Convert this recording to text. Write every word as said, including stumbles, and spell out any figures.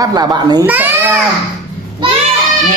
Là bạn ấy sẽ nghe.